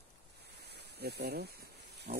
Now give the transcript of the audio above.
Это раз. А